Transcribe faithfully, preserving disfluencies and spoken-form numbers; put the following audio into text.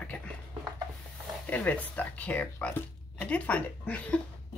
Okay, a little bit stuck here, but I did find it.